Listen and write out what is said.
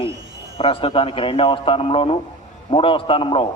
ప్రస్తుతానికి రెండవ స్థానంలోను, మూడవ స్థానంలో.